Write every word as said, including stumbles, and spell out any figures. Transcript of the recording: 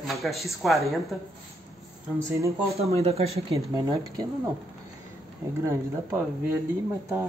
Uma H X quarenta. Eu não sei nem qual o tamanho da caixa quente, mas não é pequeno não. É grande, dá pra ver ali, mas tá.